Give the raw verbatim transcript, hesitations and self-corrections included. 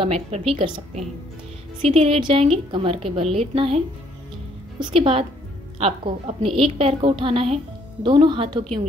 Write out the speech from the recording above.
Mat पर भी कर सकते हैं। सीधे लेट जाएंगे, कमर के बल लेटना है। उसके बाद आपको अपने एक पैर को उठाना है, दोनों हाथों की उंगली।